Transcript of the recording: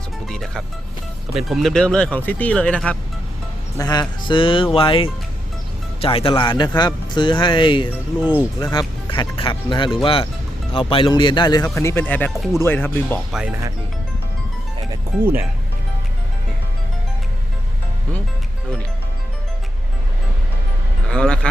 สมบูรณ์ดีนะครับ ก็เป็นพรมเดิมๆเลยของซิตี้เลยนะครับ นะฮะซื้อไว้ จ่ายตลาดนะครับ ซื้อให้ลูกนะครับขัดขับนะฮะหรือว่าเอาไปโรงเรียนได้เลยครับคันนี้เป็นแอร์แบ็กคู่ด้วยนะครับลืมบอกไปนะฮะนี่ แอร์แบ็กคู่นะ นี่ ดูนี่ เอาละครับ